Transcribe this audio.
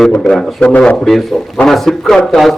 பண்றாங்க, சொன்னதை அப்படியே சொல்றேன். ஆனா சிப்காட்.